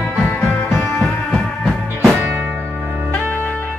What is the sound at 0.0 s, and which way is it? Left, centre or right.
Music, centre.